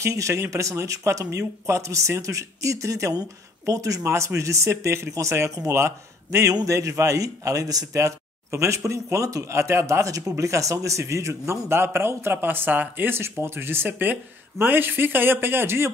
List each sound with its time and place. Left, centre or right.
0.0 s speech: right
4.0 s speech: right